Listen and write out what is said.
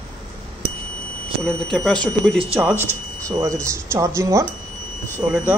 So let the capacitor to be discharged. So as it is charging one, so let the